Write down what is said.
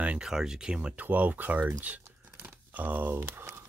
9 cards. It came with 12 cards of